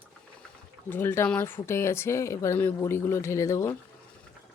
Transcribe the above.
ঝোলটা আমার ফুটে গেছে, এবার আমি বড়িগুলো ঢেলে দেবো।